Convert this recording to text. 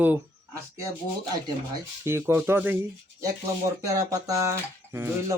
আজকে বহুত আইটেম ভাই। কি কত দেখি। 1 নম্বর পেয়ারা পাতা, 2।